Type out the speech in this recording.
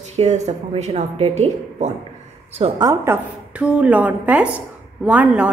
Here's the formation of dative bond. So out of two lone pairs, one lone